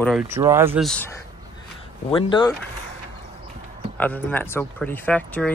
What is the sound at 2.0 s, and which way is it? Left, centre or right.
Speech, centre.